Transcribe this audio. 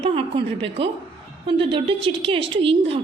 ಹಾಕ್ಕೊಂಡಿರಬೇಕು. ಒಂದು ದೊಡ್ಡ ಚಿಟಿಕೆಯಷ್ಟು ಇಂಗು.